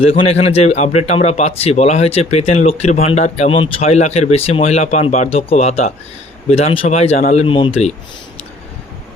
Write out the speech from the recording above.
দেখুন, এখানে যে আপডেটটা আমরা পাচ্ছি, বলা হয়েছে পেতেন লক্ষ্মীর ভাণ্ডার এমন 6 লাখের বেশি মহিলা পান বার্ধক্য ভাতা, বিধানসভায় জানালেন মন্ত্রী।